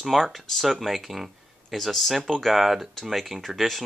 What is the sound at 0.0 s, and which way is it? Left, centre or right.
Speech, centre.